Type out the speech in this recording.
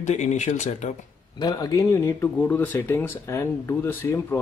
The initial setup. Then again you need to go to the settings and do the same process.